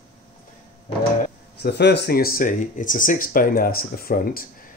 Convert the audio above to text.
So the first thing you see, it's a 6-bay NAS at the front.